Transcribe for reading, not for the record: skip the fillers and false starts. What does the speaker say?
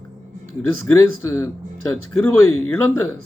டிஸ்கிரேஸ்டு search, கிருபை இழந்த.